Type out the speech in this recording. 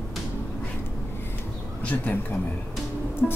Je t'aime quand même.